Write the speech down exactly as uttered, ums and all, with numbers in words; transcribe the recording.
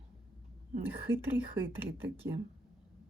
Хитрі-хитрі такі.